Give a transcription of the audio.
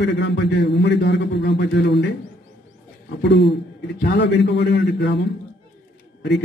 గ్రామ పంచాయతీ ఉమ్మడి ద్వారకాపూర్ గ్రామ పంచాయతీలో ఉండే. అప్పుడు ఇది చాలా వెనుకబడిన గ్రామం. మరి.